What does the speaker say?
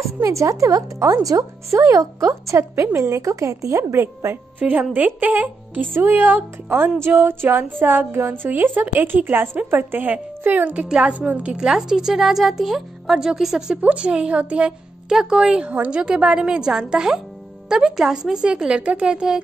में जाते वक्त ओंजो सुयोक को छत पे मिलने को कहती है ब्रेक पर। फिर हम देखते हैं कि सुयोक, ओंजो, चौनसा, ग्योनसू ये सब एक ही क्लास में पढ़ते हैं। फिर उनके क्लास में उनकी क्लास टीचर आ जाती है और जो कि सबसे पूछ रही होती है, क्या कोई होंजो के बारे में जानता है? तभी क्लास में से एक लड़का कहता है,